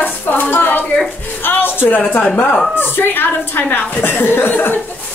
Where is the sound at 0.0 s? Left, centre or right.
Left.